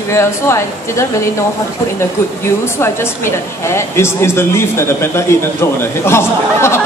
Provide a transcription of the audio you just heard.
So I didn't really know how to put in a good use, so I just made a hat. Is the leaf that the panda ate and dropped on the head?